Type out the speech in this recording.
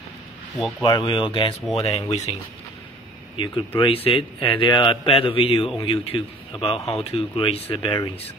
Work very well against water and wheezing. You could brace it, and there are better videos on YouTube about how to grease the bearings.